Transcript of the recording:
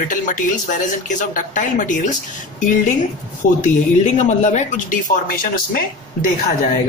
Brittle materials, whereas in case of ductile materials yielding होती है। Yielding का मतलब है कुछ डिफॉर्मेशन उसमें देखा जाएगा।